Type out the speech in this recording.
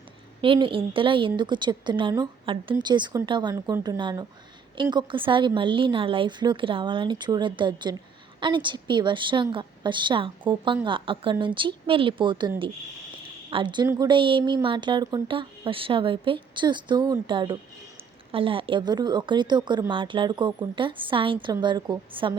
నేను ఇంతలా ఎందుకు చెప్తున్నానో అర్థం చేసుకుంటావు అనుకుంటున్నాను. ఇంకొకసారి మళ్ళీ నా లైఫ్లోకి రావాలని చూడొద్దు అర్జున్ అని చెప్పి వర్ష కోపంగా అక్కడి నుంచి వెళ్ళిపోతుంది. అర్జున్ కూడా ఏమీ మాట్లాడకుండా వర్ష వైపే చూస్తూ ఉంటాడు. అలా ఎవరు ఒకరితో ఒకరు మాట్లాడుకోకుండా సాయంత్రం వరకు సమయం.